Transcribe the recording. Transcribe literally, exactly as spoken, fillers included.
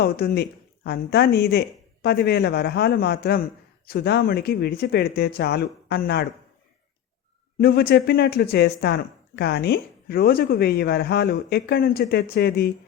అవుతుంది. అంతా నీదే. పదివేల వరహాలు మాత్రం సుధామునికి విడిచిపెడితే చాలు అన్నాడు. నువ్వు చెప్పినట్లు చేస్తాను, కానీ రోజుకు వెయ్యి వరహాలు ఎక్కడి నుంచి తెచ్చేది?